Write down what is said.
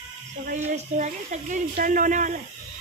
तो भाई ये सेकंड स्टैंड होने वाला है।